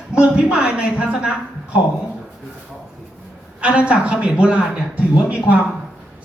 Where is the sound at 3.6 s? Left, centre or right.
Centre.